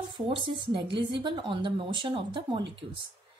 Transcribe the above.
Force is negligible on the motion of the molecules.